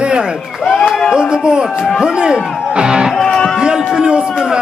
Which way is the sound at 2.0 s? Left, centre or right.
Centre.